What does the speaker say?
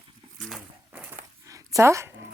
Co?